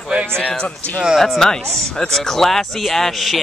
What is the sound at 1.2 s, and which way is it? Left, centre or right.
Speech, centre.